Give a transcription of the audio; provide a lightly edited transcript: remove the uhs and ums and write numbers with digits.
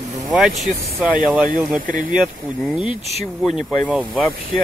2 часа я ловил на креветку, ничего не поймал вообще.